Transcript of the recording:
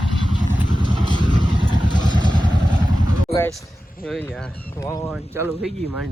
Guys, જોઈ લે, વાવવાનું ચાલુ થઈ ગઈ. માંડ.